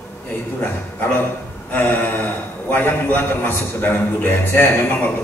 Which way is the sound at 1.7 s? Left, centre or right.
Left.